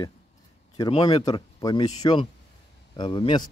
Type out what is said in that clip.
Термометр помещен вместо.